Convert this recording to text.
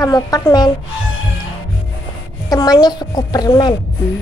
Sama permen. Temannya suka permen.